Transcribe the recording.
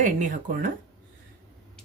ಎಣ್ಣೆ ಹಾಕೋಣ.